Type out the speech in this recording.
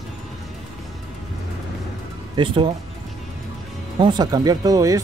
Esto, vamos a cambiar todo esto.